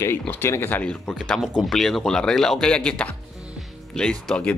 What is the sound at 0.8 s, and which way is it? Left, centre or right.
Speech, centre.